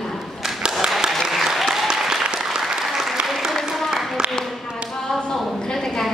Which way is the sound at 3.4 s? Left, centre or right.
Centre.